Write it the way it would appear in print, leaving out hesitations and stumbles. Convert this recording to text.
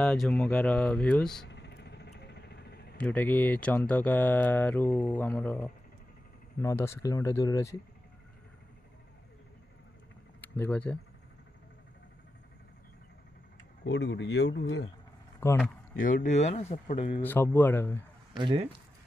ଝୁମୁକାର views, ଯେଉଁଟାକି ଚନ୍ଦକାରୁ ଆମର 9-10 kilometre ଦୂରରେ ଅଛି। ଦେଖିପାରୁଥିବେ। କୋଉଠି କୋଉଠି ଏଉଠୁ ହୁଏ? କ'ଣ? ଏଉଠି ହୁଏ ନା ସେପଟେ ବି ହୁଏ? ସବୁଆଡ଼େ ହୁଏ। ଏଠି।